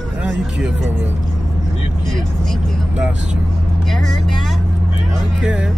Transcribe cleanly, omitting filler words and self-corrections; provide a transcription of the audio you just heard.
Ah, you cute for real. You cute. Thank you. That's true. You heard that? Okay.